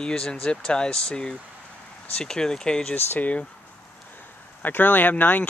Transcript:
Using zip ties to secure the cages too. I currently have 9